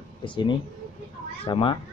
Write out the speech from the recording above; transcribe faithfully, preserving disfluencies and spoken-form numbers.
Ke sini sama.